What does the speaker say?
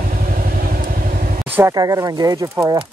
Sec, I got to engage it for you.